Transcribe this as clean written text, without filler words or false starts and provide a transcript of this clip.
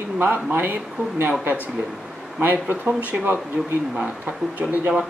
মা মায়ের খুব ন্যাওটা ছিলেন। মায়ের প্রথম সেবক যোগিন মা। ঠাকুর চলে যাওয়ার